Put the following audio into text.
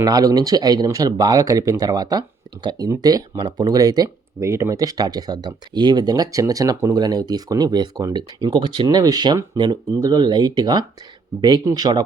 4 నుంచి 5 నిమిషాలు బాగా కలిపిన తర్వాత ఇంకా ఇంతే, మన పునుగులు అయితే వేయటం అయితే స్టార్ట్ చేసేద్దాం. ఈ విధంగా చిన్న చిన్న పునుగులు అనేవి తీసుకుని వేసుకోండి. ఇంకొక చిన్న విషయం, నేను ఇందులో లైట్గా బేకింగ్ సోడా.